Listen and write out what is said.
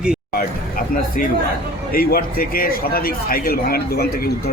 Word, আপনার স্ত্রীর word, এই ওয়ার্ড থেকে শতাধিক সাইকেল ভাঙার দোকান থেকে উদ্ধার।